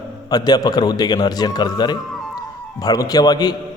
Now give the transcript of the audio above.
ಅಧ್ಯಾಪಕರ ಹುದ್ದೆಗೆ ಅರ್ಜಿಯನ್ನು ಕರೆದಿದ್ದಾರೆ. ಬಹಳ ಮುಖ್ಯವಾಗಿ.